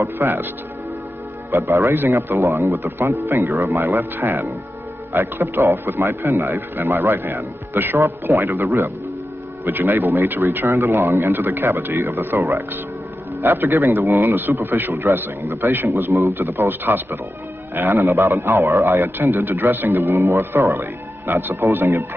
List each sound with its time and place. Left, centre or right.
0.0 s a man's voice: right
1.6 s a man's voice: right
16.1 s a man's voice: right
16.3 s a man's voice: right
18.0 s a man's voice: right